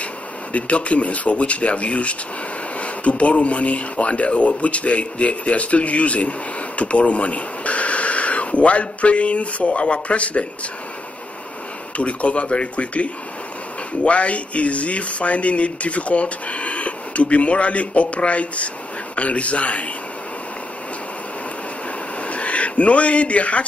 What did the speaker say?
The documents for which they have used to borrow money or which they are still using to borrow money. While praying for our president to recover very quickly, why is he finding it difficult to be morally upright and resign? Knowing the hard